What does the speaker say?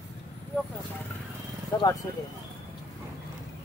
सब 800 के.